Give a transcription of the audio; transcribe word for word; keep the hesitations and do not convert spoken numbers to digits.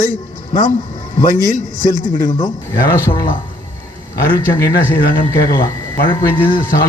நாம் வங்கியில் செலுத்தி விடுகின்றோம். யாராவது சொல்லலாம், அறிவிச்சாங்க என்ன செய்தாங்கன்னு கேட்கலாம். மழை பெஞ்சது, சாலை.